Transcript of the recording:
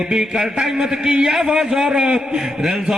বিকাল টাইমত কিয়া ফজরত, রেল।